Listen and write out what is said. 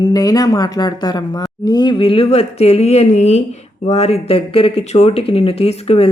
ఎన్నైనా మాట్లాడతారమ్మా. నీ విలువ తెలియని వారి దగ్గరికి చోటికి నిన్ను తీసుకువెళ్తే.